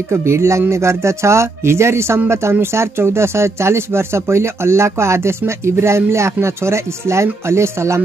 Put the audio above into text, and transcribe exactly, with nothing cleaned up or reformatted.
भिड लाग्ने गर्दछ। हिजरी सम्वत अनुसार चौध सय चालिस वर्ष पहिले अल्लाहको आदेशमा इब्राहिमले आफ्ना छोरा इस्लाम अलैहिस्सलाम।